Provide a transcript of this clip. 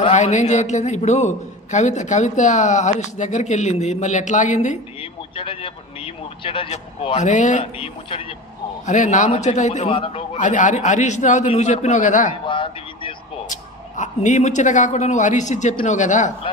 ఆయన ఏం చేయట్లేదు. ఇప్పుడు కవిత హరీష్ దగ్గరికి వెళ్ళింది, మళ్ళీ ఎట్లా ఆగింది? నీ ముచ్చట చెప్పుకో. అరే నీ ముచ్చట చెప్పుకో. అరే నా ముచ్చట అయితే అది హరీష్ రావుది నువ్వు చెప్పినావు కదా. నీ ముచ్చట కాకుండా నువ్వు హరీష్ చెప్పినావు కదా.